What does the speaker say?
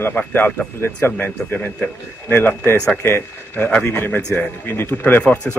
Nella parte alta prudenzialmente, ovviamente nell'attesa che arrivino i mezzi aerei. Quindi tutte le forze